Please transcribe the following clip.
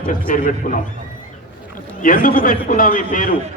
చెప్పేసి పేరు పెట్టుకున్నాం. ఎందుకు పెట్టుకున్నాం ఈ పేరు?